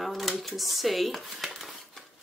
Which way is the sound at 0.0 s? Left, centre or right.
Centre.